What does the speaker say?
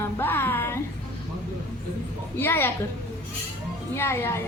Bye. या या कर, या या.